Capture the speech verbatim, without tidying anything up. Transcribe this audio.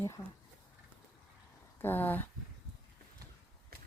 นี่ค่ะ ก็